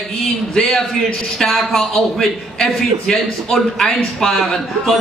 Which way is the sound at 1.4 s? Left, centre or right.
Centre.